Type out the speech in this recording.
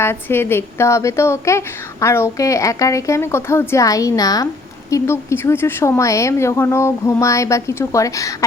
আছে, দেখতে হবে তো ওকে। আর ওকে একা রেখে আমি কোথাও যাই না, কিন্তু কিছু কিছু সময়ে যখন ও ঘুমায় বা কিছু করে। আর